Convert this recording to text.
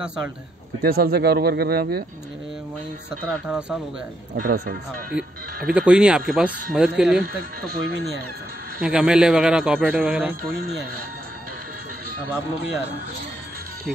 Salt है। कितने साल से कारोबार कर रहे हैं आप ये? ये वही 17-18 साल हो गया है। 18 साल से। हाँ। अभी तो कोई नहीं है आपके पास मदद के लिए? अभी तक तो कोई भी नहीं आया था। यहाँ के MLA वगैरह, कॉर्पोरेटर वगैरह? नहीं, कोई नहीं आया। अब आप लोग ही आ रहे हैं। ठीक।